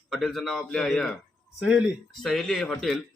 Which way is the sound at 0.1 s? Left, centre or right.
Centre.